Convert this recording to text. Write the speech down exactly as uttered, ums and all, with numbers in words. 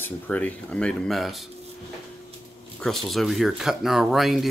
And pretty. I made a mess. Crystal's over here cutting our reindeer.